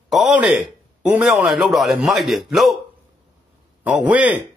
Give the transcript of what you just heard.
ကောင်းတယ်။ ဦးမင်းအောင်လှိုင်လုပ်တာလဲမိုက်တယ်။ လုပ်နော် ဝင်။